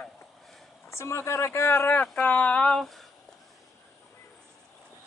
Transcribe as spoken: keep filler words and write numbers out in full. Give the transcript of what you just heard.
Semua gara-gara kau.